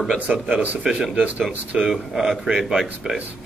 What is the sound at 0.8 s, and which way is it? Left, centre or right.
Speech, centre.